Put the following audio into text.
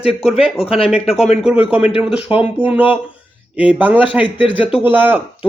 Check করবে, ওখানে আমি একটা কমেন্ট করবো। ওই কমেন্টের মধ্যে সম্পূর্ণ এই বাংলা সাহিত্যের যতগুলা।